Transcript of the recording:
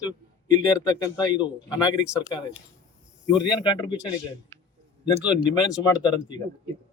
ಇಲ್ಲದೆ ಇರ್ತಕ್ಕಂಥ ಇದು ಅನಾಗರಿಕ ಸರ್ಕಾರ ಇದೆ. ಇವ್ರದ್ದು ಏನು ಕಾಂಟ್ರಿಬ್ಯೂಷನ್ ಇದೆ? ಜನರು ನಿಮ್ಯಾನ್ಸ್ ಮಾಡ್ತಾರಂತ ಈಗ.